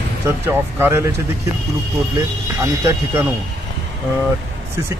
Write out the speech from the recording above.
Church of कार्यालयाचे देखील कुलूप तोडले आणि त्या ठिकाणाहून CC.